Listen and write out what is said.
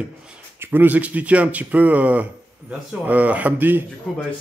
Tu peux nous expliquer un petit peu, Bien sûr, Hamdi? Du coup, bah,